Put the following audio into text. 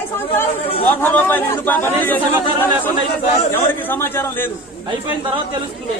కోట్ల రూపాయలు ఎందుకు సమాచారం లేకుండా అయింది సార్. ఎవరికి సమాచారం లేదు. అయిపోయిన తర్వాత తెలుస్తుంది.